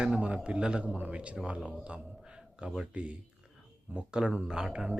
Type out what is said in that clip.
మన పిల్లలకు మనం ఇచ్చిన వాళ్ళు అవుతాము. కాబట్టి మొక్కలను నాటండి.